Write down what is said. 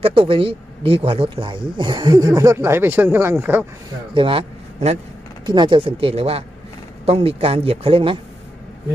กระตุกแบบนี้ดีกว่ารถไหล รถไหลไปชนข้างหลังเขา ครับ ใช่ไหมเพราะฉะนั้นพี่นาจะสังเกตเลยว่า ต้องมีการเหยียบคันเร่งไหม